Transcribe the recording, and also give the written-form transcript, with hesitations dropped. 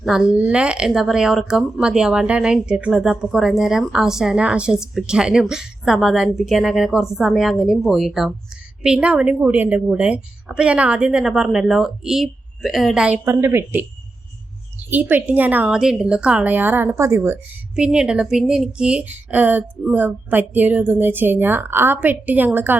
നല്ല എന്താ പറയുക, ഉറക്കം മതിയാവാണ്ടാണ് എണീറ്റിട്ടുള്ളത്. അപ്പോൾ കുറേ നേരം ആശാനെ ആശ്വസിപ്പിക്കാനും സമാധാനിപ്പിക്കാനും അങ്ങനെ കുറച്ച് സമയം അങ്ങനെയും പോയിട്ടോ. പിന്നെ അവനും കൂടി എൻ്റെ കൂടെ. അപ്പോൾ ഞാൻ ആദ്യം തന്നെ പറഞ്ഞല്ലോ, ഈ ഡയപ്പറിൻ്റെ പെട്ടി, ഈ പെട്ടി ഞാൻ ആദ്യം ഉണ്ടല്ലോ കളയാറാണ് പതിവ്. പിന്നെ ഉണ്ടല്ലോ, പിന്നെ എനിക്ക് പറ്റിയൊരു ഇതെന്ന് വെച്ച് കഴിഞ്ഞാൽ ആ പെട്ടി ഞങ്ങൾ